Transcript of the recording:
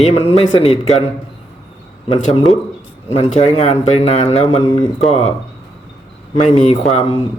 นี้มันไม่สนิทกัน มันชำรุด มันใช้งานไปนานแล้วมันก็ ไม่มีความ